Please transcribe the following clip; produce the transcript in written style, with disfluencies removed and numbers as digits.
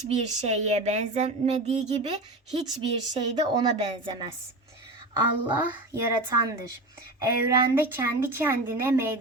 Hiçbir şeye benzemediği gibi hiçbir şey de ona benzemez. Allah yaratandır. Evrende kendi kendine.